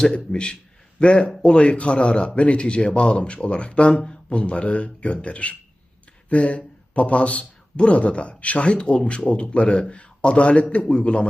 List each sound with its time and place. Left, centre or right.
0.0 s a man's voice: centre